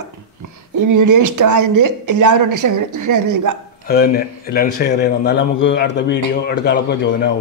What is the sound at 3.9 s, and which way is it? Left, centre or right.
A man's voice, centre.